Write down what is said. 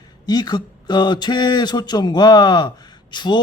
이 최소점과 주어.